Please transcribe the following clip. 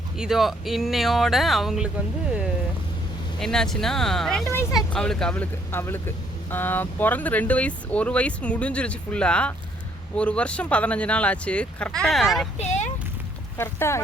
இதோ இன்னையோட அவங்களுக்கு வந்து என்னாச்சுன்னா 2 வயசு ஆச்சு. அவளுக்கு பிறந்து 2 வயசு, 1 வயசு முடிஞ்சிருச்சு ஃபுல்லாக. 1 வருஷம் 15 நாள் ஆச்சு. கரெக்டாக. கரெக்டாக.